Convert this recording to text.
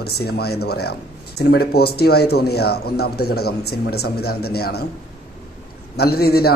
ഒരു സിനിമ എന്ന് പറയാം. സിനിമയുടെ പോസിറ്റീവായി തോന്നിയ ഒന്നാമത്തെ ഘടകം സിനിമയുടെ സംവിധാനം തന്നെയാണ്. നല്ല രീതിയിലാണ്.